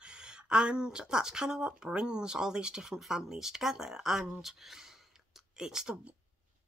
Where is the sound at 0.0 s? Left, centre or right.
Right.